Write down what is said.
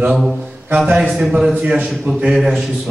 Rău, că a Ta este împărăția și puterea și